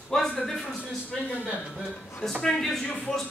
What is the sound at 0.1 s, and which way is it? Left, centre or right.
Speech, centre.